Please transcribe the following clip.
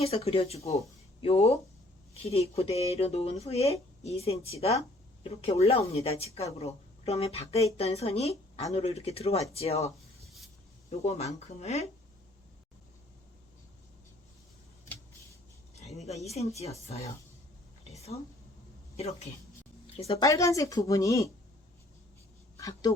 해서 그려주고 요 길이 그대로 놓은 후에 2cm가 이렇게 올라옵니다. 직각으로. 그러면 바깥에 있던 선이 안으로 이렇게 들어왔지요. 요거만큼을, 자, 여기가 2cm였어요. 그래서 이렇게, 그래서 빨간색 부분이 각도.